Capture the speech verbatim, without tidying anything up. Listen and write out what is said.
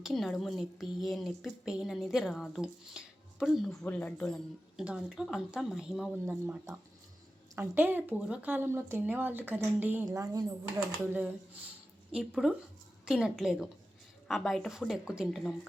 నడుము నొప్పి, ఏ నొప్పి పెయిన్ అనేది రాదు. ఇప్పుడు నువ్వుల లడ్డూలు దాంట్లో అంత మహిమ ఉందన్నమాట. అంటే పూర్వకాలంలో తినేవాళ్ళు కదండి ఇలానే నువ్వుల లడ్డూలు. ఇప్పుడు తినట్లేదు, ఆ బయట ఫుడ్ ఎక్కువ తింటున్నాం.